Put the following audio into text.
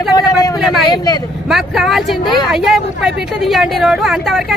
బతుకులేమాయి. మాకు కావాల్సింది అయ్యే 30 ఫీట్లు తీయండి రోడ్డు, అంతవరకే.